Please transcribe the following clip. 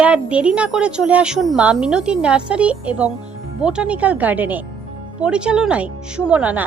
আর দেরি না করে চলে আসুন মা মিনতি নার্সারি এবং বোটানিক্যাল গার্ডেনে। পরিচালনায় সুমনা নাথ।